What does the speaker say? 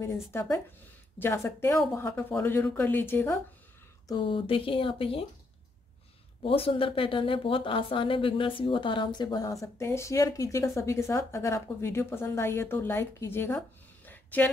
मेरे इंस्टा पर जा सकते हैं और वहाँ पर फॉलो ज़रूर कर लीजिएगा। तो देखिए यहाँ पे ये बहुत सुंदर पैटर्न है, बहुत आसान है, बिगनर्स भी बहुत आराम से बना सकते हैं। शेयर कीजिएगा सभी के साथ। अगर आपको वीडियो पसंद आई है तो लाइक कीजिएगा। चैनल।